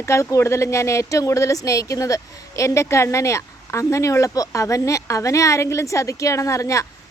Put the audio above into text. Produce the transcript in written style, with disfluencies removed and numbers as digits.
കൂടുതൽ ഞാൻ ഏറ്റവും കൂടുതൽ സ്നേഹിക്കുന്നത് എന്റെ കണ്ണനെയാണ്. അങ്ങനെയുള്ളപ്പോൾ അവനെ ആരെങ്കിലും ചതിക്കുകയാണെന്ന് അറിഞ്ഞാൽ.